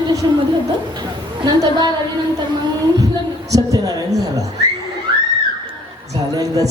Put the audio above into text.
रिलेशनमध्ये होतं. नंतर 12वी नंतर मग लग्न. सत्यनारायण झाला. झालं एकदा.